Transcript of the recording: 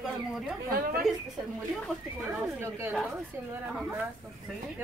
Murió, triste se murió porque quedó sin que no, si no era nomás. Sí.